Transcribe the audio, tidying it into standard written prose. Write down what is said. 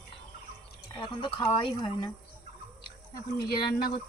আর এখন তো খাওয়াই হয় না, এখন নিজে রান্না করতে।